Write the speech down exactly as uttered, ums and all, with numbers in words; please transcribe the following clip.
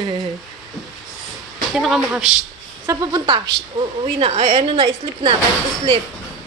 Sino ka mukha? Shh! Saan pupunta? Shh! U- uwi na. Ay, ano na, sleep na. Time to sleep.